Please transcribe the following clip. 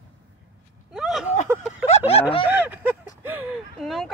No. Ya. Nunca.